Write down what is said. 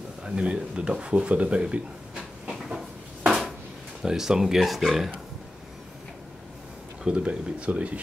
Anyway, the dog further back a bit. There is some gas there. Further back a bit so that he